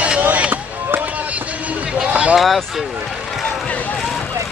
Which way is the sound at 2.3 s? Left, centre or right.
Centre.